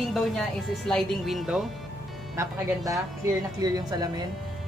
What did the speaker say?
Window niya is a sliding window. Napakaganda, clear na clear yung salamin.